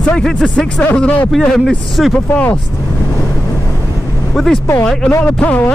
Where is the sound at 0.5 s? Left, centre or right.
Left.